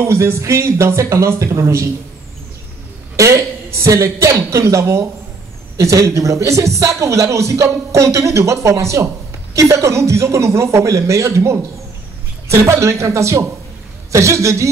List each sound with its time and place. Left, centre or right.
0.0 s a man's voice: right
3.2 s a man's voice: right